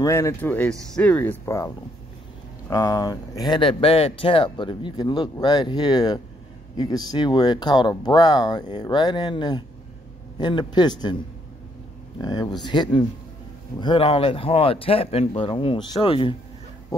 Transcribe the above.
Ran into a serious problem. It had that bad tap, but if you can look right here, you can see where it caught a brow right in the piston. It was hitting, we heard all that hard tapping, but I want to show you.